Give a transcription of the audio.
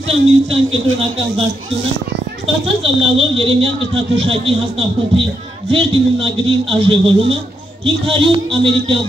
Միության կենտրոնական վարչությունը, ստացած ըլլալով Երեմյան կրթաթոշակի հանձնախումբի ձեր դիմումնագրին արժևորումը, 500 ամերիկյան։